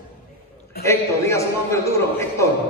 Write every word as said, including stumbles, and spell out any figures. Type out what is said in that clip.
Héctor, diga su nombre duro, Héctor.